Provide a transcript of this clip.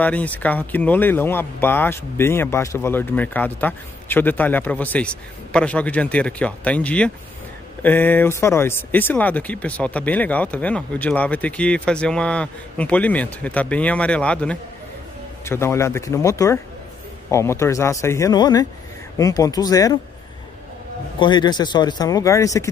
Esse carro aqui no leilão abaixo, bem abaixo do valor do mercado, tá? Deixa eu detalhar pra vocês. Para-choque dianteiro aqui, ó, tá em dia. Os faróis. Esse lado aqui, pessoal, tá bem legal, tá vendo? O de lá vai ter que fazer um polimento. Ele tá bem amarelado, né? Deixa eu dar uma olhada aqui no motor. Ó, o motorzaço aí Renault, né? 1.0. Correia de acessórios tá no lugar. Esse aqui